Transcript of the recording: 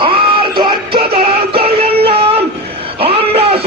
আর ধৈর্য ধারণ করিয়েন না। আমরা।